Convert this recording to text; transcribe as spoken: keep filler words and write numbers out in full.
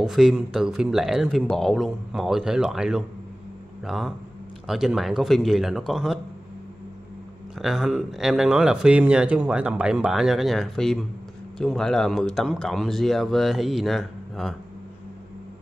Phim từ phim lẻ đến phim bộ luôn, mọi thể loại luôn. Đó, ở trên mạng có phim gì là nó có hết. À, em đang nói là phim nha, chứ không phải tầm bậy tầm bạ nha cả nhà, phim chứ không phải là mười tám cộng giê a vê hay gì nè. Rồi.